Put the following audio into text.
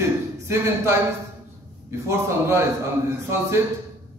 Seven times before sunrise and sunset.